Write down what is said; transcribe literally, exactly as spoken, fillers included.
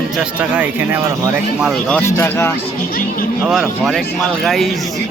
পঞ্চাশ টাকা, এখানে আবার হরেক মাল দশ টাকা, আবার হরেক মাল গাইজ।